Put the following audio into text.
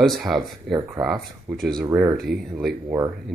Does have aircraft, which is a rarity in late war.